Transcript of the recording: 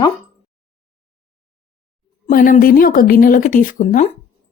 మనం దీన్ని ఒక గిన్నెలోకి తీసుకుందాం.